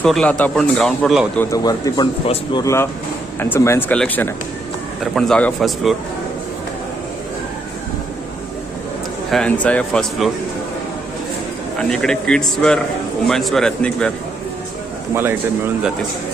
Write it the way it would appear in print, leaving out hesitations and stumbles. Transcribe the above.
फ्लोअरला आता आपण ग्राउंड फ्लोअरला होतो, तर वरती पण फर्स्ट फ्लोअरला यांचं मेन्स कलेक्शन आहे. तर आपण जाऊया फर्स्ट फ्लोअर. ह्या यांचा आहे फर्स्ट फ्लोअर आणि इकडे kids wear, women's wear, ethnic wear तुम्हाला इथे मिळून जातील.